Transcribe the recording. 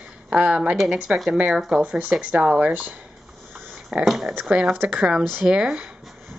I didn't expect a miracle for $6. Okay, let's clean off the crumbs here.